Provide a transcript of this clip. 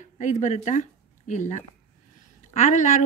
5 ಬರುತ್ತಾ? ಇಲ್ಲ. 6ರಲ್ಲಿ 6.